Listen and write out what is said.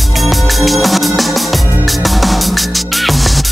(no speech)